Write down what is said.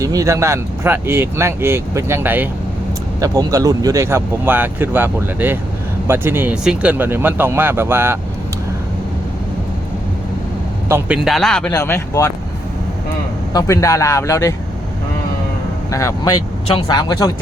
มีทางด้านพระเอกนางเอกเป็นยังไง แต่ผมก็ลุ้นอยู่เด้ครับ ผมว่าคิดว่าผลละเด้บัดที่นี่ซิงเกิลแบบนี้มันต้องมาแบบว่า ต้องเป็นดาราไปแล้วไหมบอส ต้องเป็นดาราไปแล้วเด้ นะครับ ไม่ช่อง3ก็ช่อง